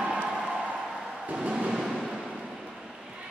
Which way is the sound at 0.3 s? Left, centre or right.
Right.